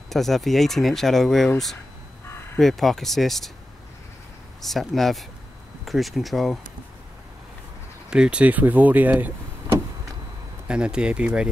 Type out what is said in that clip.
Does have the 18-inch alloy wheels, rear park assist, sat nav, cruise control, Bluetooth with audio, and a DAB radio.